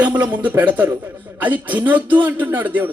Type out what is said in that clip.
ముందు పెడతారు, అది తినొద్దు అంటున్నాడు దేవుడు.